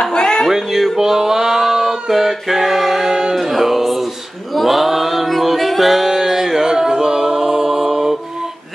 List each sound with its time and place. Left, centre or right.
0.0 s music: left
0.5 s music: centre
0.9 s a sound: centre
3.3 s music: centre
4.6 s mantra: centre
6.1 s music: centre